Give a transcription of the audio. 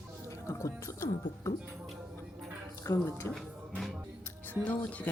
약간 고추장 볶음? 그런 느낌? 순두부찌개.